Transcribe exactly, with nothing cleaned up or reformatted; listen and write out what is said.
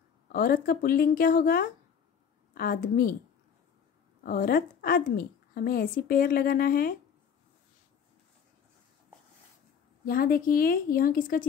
औरत का पुल्लिंग क्या होगा? आदमी। औरत आदमी। हमें ऐसी पेयर लगाना है। यहाँ देखिए, यहाँ किसका।